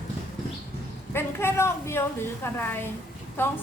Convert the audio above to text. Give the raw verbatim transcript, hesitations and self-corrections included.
เป็นแค่โรคเดียวหรือกระไร ท้อง